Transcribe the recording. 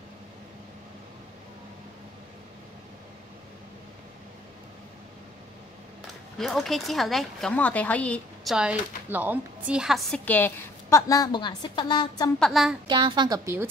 如果 OK 之後呢，咁我哋可以再攞支黑色嘅筆啦、木顏色筆啦、針筆啦，加翻個表。